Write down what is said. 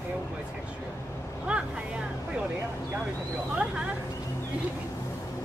會唔會係赤柱啊？可能係啊。不如我哋而家去赤柱。好啦，行啦。